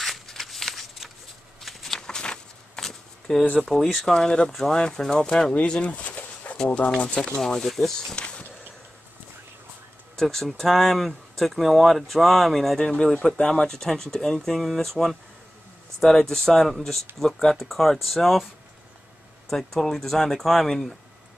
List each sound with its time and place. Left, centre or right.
0.0 s a sound: centre
1.6 s walk: centre
2.0 s a sound: centre
3.6 s speech: centre
5.5 s pigeon: left
7.0 s speech: left; by 8.2 s centre
8.2 s a sound: left
10.1 s speech: centre
19.5 s speech: centre